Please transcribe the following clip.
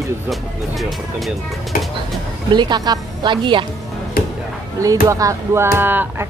Запах на все апартаменты. Beli kakap lagi ya? Beli dua.